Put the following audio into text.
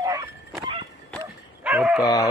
הופה.